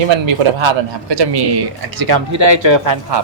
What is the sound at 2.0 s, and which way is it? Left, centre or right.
Speech, right.